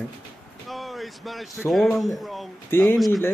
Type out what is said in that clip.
சோளம் தேனியில்.